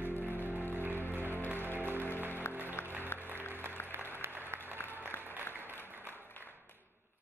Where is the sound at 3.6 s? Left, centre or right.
Right.